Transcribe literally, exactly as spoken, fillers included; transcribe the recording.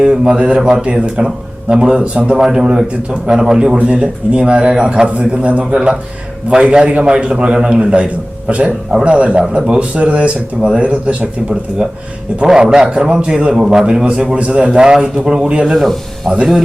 മതേതര പാർട്ടി എതിർക്കണം, നമ്മൾ സ്വന്തമായിട്ട് നമ്മുടെ വ്യക്തിത്വം, കാരണം പള്ളി പൊളിഞ്ഞില്ലേ, ഇനിയും ആരെ കാത്തു നിൽക്കുന്നത് എന്നൊക്കെയുള്ള വൈകാരികമായിട്ടുള്ള പ്രകടനങ്ങളുണ്ടായിരുന്നു. പക്ഷേ അവിടെ അതല്ല, അവിടെ ബഹുസ്വരതയെ ശക്തി, മതേതരത്വത്തെ ശക്തിപ്പെടുത്തുക. ഇപ്പോൾ അവിടെ അക്രമം ചെയ്തത്, ഇപ്പോൾ ബാബരി മസ്ജിദ് പൊളിച്ചത് എല്ലാ ഹിന്ദുക്കളും കൂടിയല്ലല്ലോ, അതിലൊരു.